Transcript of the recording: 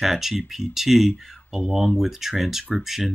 ChatGPT along with transcription.